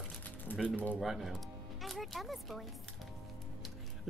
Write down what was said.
I'm hitting them all right now. I heard Emma's voice.